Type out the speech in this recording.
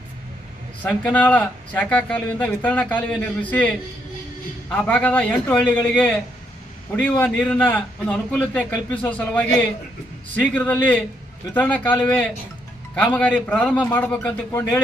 ಸಂಕನಾಳ ಶಾಖಾ ಕಾಲುವೆಯಿಂದ ವಿತರಣಾ ಕಾಲುವೆ ನಿರ್ಮಿಸಿ ಆ ಭಾಗದ 8 ಹಳ್ಳಿಗಳಿಗೆ ಕುಡಿಯುವ ನೀರಿನ ಒಂದು ಅನುಕೂಲತೆ ಕಲ್ಪಿಸುವ ಸಲುವಾಗಿ ಶೀಘ್ರದಲ್ಲಿ ವಿತರಣಾ ಕಾಲುವೆ ಕಾಮಗಾರಿ ಪ್ರಾರಂಭ ಮಾಡಬೇಕಂತಕೊಂಡು ಹೇಳಿ.